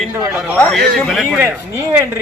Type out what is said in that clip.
ನೀವೇನ್ರಿ?